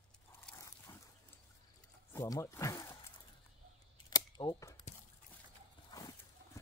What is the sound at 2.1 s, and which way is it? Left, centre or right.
Speech, centre.